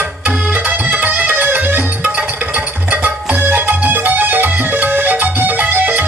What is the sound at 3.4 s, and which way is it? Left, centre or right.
Music, right.